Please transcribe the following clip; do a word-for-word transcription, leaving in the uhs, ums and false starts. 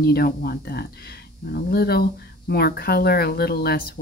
You don't want that. You want a little more color, a little less